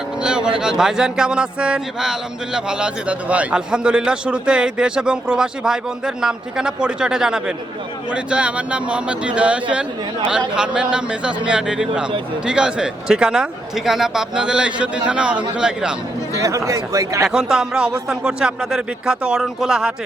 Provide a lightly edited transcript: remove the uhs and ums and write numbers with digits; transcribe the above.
ভাইজান কেমন আছেন? জি ভাই, আলহামদুলিল্লাহ ভালো আছি দাদু ভাই। আলহামদুলিল্লাহ। শুরুতে এই দেশ এবং প্রবাসী ভাই বোনদের নাম, ঠিকানা, পরিচয়টা জানাবেন। পরিচয়, আমার নাম মোহাম্মদ হৃদয় হোসেন, আর ফার্মের নাম মেসাস মিয়া ডেয়ারি ফার্ম। ঠিক আছে। ঠিকানা? ঠিকানা পাবনা জেলা, ঈশ্বরদী থানা, অরণখোলা গ্রাম। এখন তো আমরা অবস্থান করছি আপনাদের বিখ্যাত অরণখোলা হাটে।